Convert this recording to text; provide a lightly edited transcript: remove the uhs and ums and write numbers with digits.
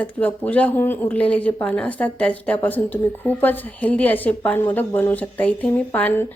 किंवा पूजा होऊन उरलेले जे पानं असतात त्यापासून तुम्ही खूपच हेल्दी असे पान मोदक बनवू शकता. इथे मी पान